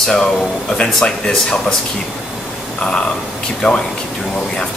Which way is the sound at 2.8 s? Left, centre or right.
Centre.